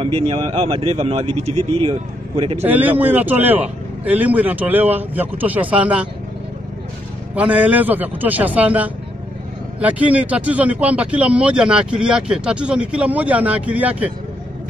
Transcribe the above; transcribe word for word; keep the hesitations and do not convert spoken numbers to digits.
Ambieni hao madereva mnawadhibiti vipi ili kurekebisha? Elimu inatolewa, elimu inatolewa vya kutosha sana, wanaelezwa vya kutosha sana, lakini tatizo ni kwamba kila mmoja na akili yake. Tatizo ni kila mmoja ana akili yake.